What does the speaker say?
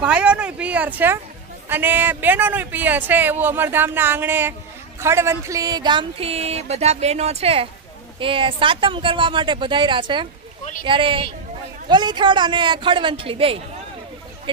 ભાઈઓનું પિયર છે અને બહેનોનું પિયર છે એવું અમરધામના આંગણે ખડવંથલી ગામથી બધા બહેનો છે એ સાતમ કરવા માટે પધાર્યા છે. ત્યારે કોલીથડ અને ખડવંથલી બે.